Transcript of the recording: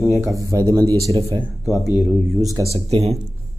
काफ़ी फ़ायदेमंद ये सिरप है, तो आप ये यूज़ कर सकते हैं।